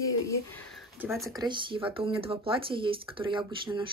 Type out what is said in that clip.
И одеваться красиво. А то у меня два платья есть, которые я обычно ношу.